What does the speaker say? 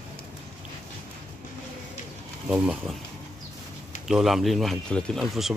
اللهم اخوان دول عاملين 31700.